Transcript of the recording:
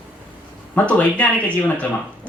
ಮತ್ತು ವೈಜ್ಞಾನಿಕ ಜೀವನ ಕ್ರಮ.